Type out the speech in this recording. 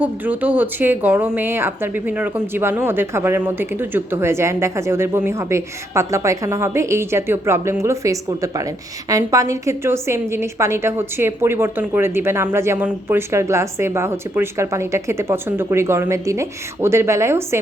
খুব দ্রুত হচ্ছে গরমে আপনার বিভিন্ন রকম জীবাণু ওদের খাবারের মধ্যে কিন্তু যুক্ত হয়ে যায়। অ্যান্ড দেখা যায় ওদের বমি হবে, পাতলা পায়খানা হবে, এই জাতীয় প্রবলেমগুলো ফেস করতে পারেন। অ্যান্ড পানির ক্ষেত্রেও সেম জিনিস, পানিটা হচ্ছে পরিবর্তন করে দিবেন। আমরা যেমন পরিষ্কার গ্লাসে বা হচ্ছে পরিষ্কার পানিটা খেতে পছন্দ করি গরমের দিনে, ওদের বেলায়ও সেম।